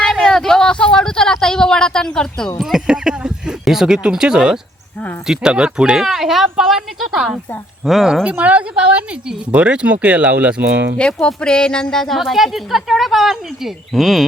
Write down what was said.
नाही मिळत. ह्यो असं वडूच लागता, ही वडाताण करतो. ही सगळी तुमचीच ती तगत पुढे. ह्या पवारणीच होता. हा. ती मळावची पवारणीची. बरेच मके लावलास मग. हे कोपरे नंदा. मक्या तितकं तेवढ्या पवारणीचे. हम्म.